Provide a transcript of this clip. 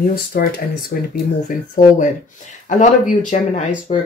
New start and is going to be moving forward. A lot of you Geminis were